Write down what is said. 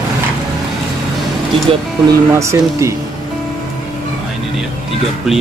35 cm. Nah, ini dia 35.